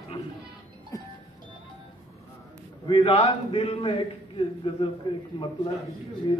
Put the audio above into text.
वीरान दिल में एक गजल का एक मतला।